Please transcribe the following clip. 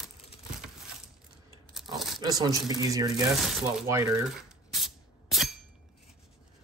Oh, this one should be easier to guess. It's a lot wider.